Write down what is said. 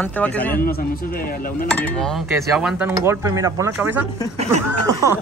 ¿Va que sí? Salen los anuncios de la 1 de la mañana. Simón, que si aguantan un golpe, mira, pon la cabeza.